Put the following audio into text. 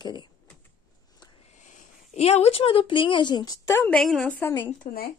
Querer. E a última duplinha, gente, também lançamento, né?